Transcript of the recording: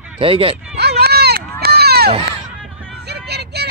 Take it. All right, go! Get it, get it, get